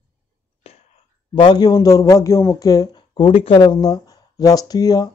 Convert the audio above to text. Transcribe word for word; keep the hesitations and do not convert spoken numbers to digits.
ഭാഗ്യവും ദൗർഭാഗ്യവുമൊക്കെ കൂടിക്കലർന്ന രാഷ്ട്രീയ.